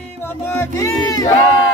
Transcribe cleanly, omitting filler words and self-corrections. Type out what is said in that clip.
माता की।